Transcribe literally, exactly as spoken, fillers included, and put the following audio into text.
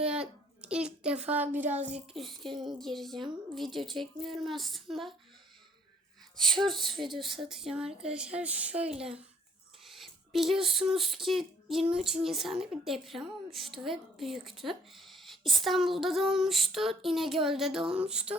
İlk defa birazcık üzgün gireceğim. Video çekmiyorum aslında. Shorts videosu atacağım arkadaşlar. Şöyle. Biliyorsunuz ki yirmi üç Nisan'da bir deprem olmuştu ve büyüktü. İstanbul'da da olmuştu, İnegöl'de de olmuştu.